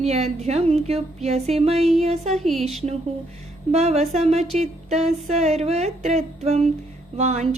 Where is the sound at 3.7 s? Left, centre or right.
Right.